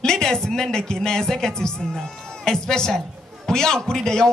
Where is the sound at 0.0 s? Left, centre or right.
Centre.